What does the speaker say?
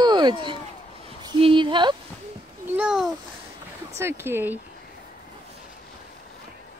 Good. You need help? No. It's okay.